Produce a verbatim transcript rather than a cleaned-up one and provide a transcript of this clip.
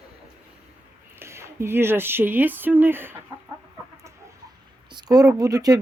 Їжа ще є у них. Скоро будуть.